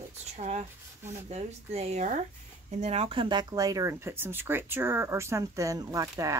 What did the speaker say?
Let's try one of those there. And then I'll come back later and put some scripture or something like that.